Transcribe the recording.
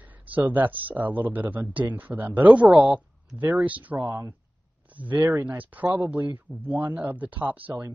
So that's a little bit of a ding for them. But overall, very strong, very nice. Probably one of the top selling